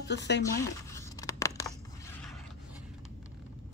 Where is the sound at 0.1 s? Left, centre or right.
Left.